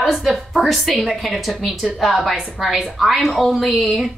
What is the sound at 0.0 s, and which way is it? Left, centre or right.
Speech, centre.